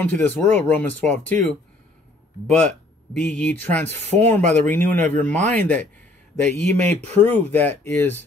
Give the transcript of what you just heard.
To this world, Romans 12:2, but be ye transformed by the renewing of your mind, that ye may prove that is